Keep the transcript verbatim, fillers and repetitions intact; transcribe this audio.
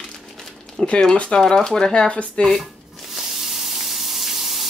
Okay, I'm gonna start off with a half a stick.